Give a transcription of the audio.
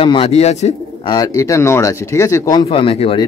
মাদি আছে আর এটা নর আছে, ঠিক আছে, কনফার্ম একেবারে।